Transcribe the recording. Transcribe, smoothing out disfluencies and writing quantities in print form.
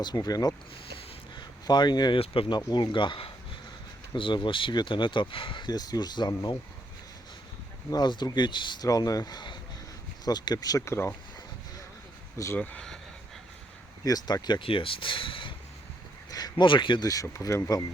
Mówię, no fajnie, jest pewna ulga, że właściwie ten etap jest już za mną. No a z drugiej strony troszkę przykro, że jest tak, jak jest. Może kiedyś opowiem Wam.